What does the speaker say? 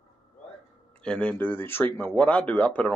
And then do the treatment. What I do, I put it